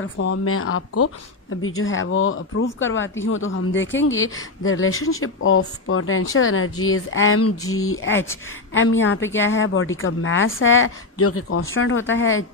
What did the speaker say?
Form में आपको अभी जो है वो अप्रूव करवाती हूँ। तो हम देखेंगे the relationship of potential energy is mgh। M यहाँ पे क्या है, बॉडी का मास है जो कि कांस्टेंट होता है।